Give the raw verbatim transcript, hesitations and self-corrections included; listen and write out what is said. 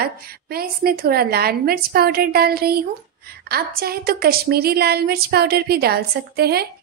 मैं इसमें थोड़ा लाल मिर्च पाउडर डाल रही हूँ। आप चाहे तो कश्मीरी लाल मिर्च पाउडर भी डाल सकते हैं।